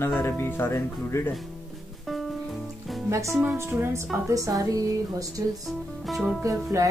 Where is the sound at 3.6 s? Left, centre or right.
Right.